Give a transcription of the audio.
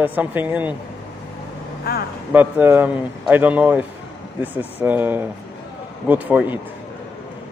Something in, but I don't know if this is good for eat.